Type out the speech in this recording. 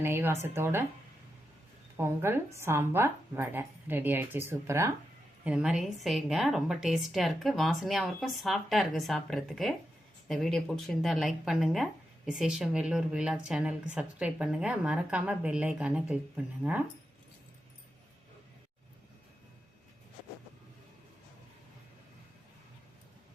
நெய் வாசத்தோட பொங்கல், சாம்பார், வடை ரெடி ஆயிடுச்சு. சூப்பராக இந்த மாதிரி செய்யுங்க. ரொம்ப டேஸ்ட்டாக இருக்குது, வாசனையாகவும் இருக்கும், சாஃப்டாக இருக்குது சாப்பிட்றதுக்கு. இந்த வீடியோ பிடிச்சிருந்தால் லைக் பண்ணுங்கள். விசேஷம் வெள்ளூர் விலாக் சேனலுக்கு சப்ஸ்கிரைப் பண்ணுங்கள். மறக்காமல் பெல் ஐக்கானை கிளிக் பண்ணுங்கள்.